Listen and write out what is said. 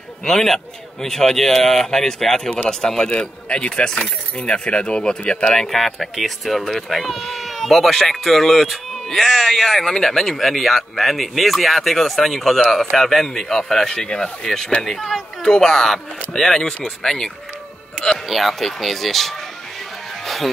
Na minden, úgyhogy megnézzük a játékokat, aztán majd együtt veszünk mindenféle dolgot, ugye pelenkát, meg kéztörlőt, meg babaseggtörlőt. Yeah, na minden, menjünk nézni játékot, aztán menjünk haza felvenni a feleségemet, és menni tovább. Na gyere, nyuszmusz, menjünk. Játéknézés.